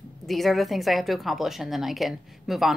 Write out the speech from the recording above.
These are the things I have to accomplish, and then I can move on.